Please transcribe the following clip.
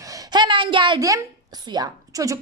Hemen geldim suya. Çocuk.